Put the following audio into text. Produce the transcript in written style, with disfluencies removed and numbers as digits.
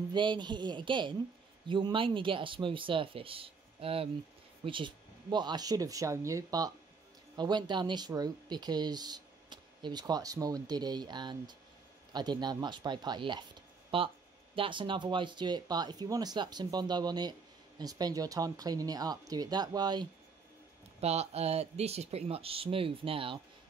Then hit it again, you'll mainly get a smooth surface, which is what I should have shown you, but I went down this route because it was quite small and diddy and I didn't have much spray putty left. But that's another way to do it. But if you want to slap some Bondo on it and spend your time cleaning it up, do it that way. But this is pretty much smooth now.